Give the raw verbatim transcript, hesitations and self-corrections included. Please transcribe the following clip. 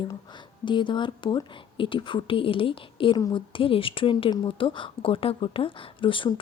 দিয়ে দেওয়ার পর এটি ফুটে এলেই এর মধ্যে রেস্টুরেন্টের মতো গোটা গোটা রসুন।